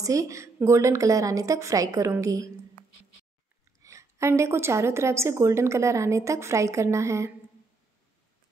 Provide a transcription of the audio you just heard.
से golden colour आने तक फ्राई करूँगी। अंडे को चारों तरफ से गोल्डन कलर आने तक फ्राई करना है।